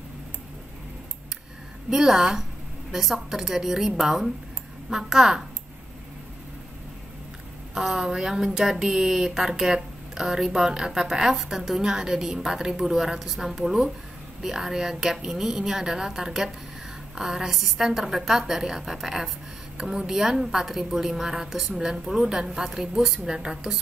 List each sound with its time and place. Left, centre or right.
1.9 s speech: centre
7.7 s a woman's voice: centre